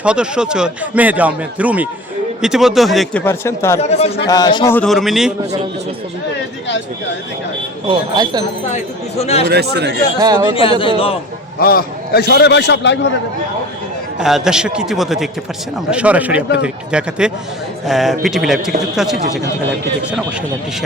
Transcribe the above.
সদস্য সৈয়দ মেহেদী আহমেদ রুমি। ইতিমধ্যে দেখতে পাচ্ছেন তার সহধর্মিনী। ও আইসেন। হ্যাঁ, ওখানে তো এই সরে ভাই, সব লাইভ হবে। দর্শক, ইতিমধ্যে দেখতে পাচ্ছেন আমরা সরাসরি আপনাদের একটু দেখাতে বিটিভি লাইভ থেকে যুক্ত আছি। যে যেখান থেকে লাইভটি দেখছেন অবশ্যই লাইভটি।